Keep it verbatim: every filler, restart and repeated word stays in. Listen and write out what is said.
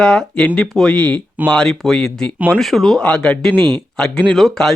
ఎండిపోయి మారిపోయిద్ది. మనుషులు ఆ గడ్డిని అగ్నిలో కాల్చి.